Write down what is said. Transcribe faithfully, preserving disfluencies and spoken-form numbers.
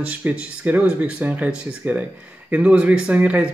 Chiqib ketishingiz kerak, O'zbekistonga qaytishingiz kerak. Endi O'zbekistonga qaytib.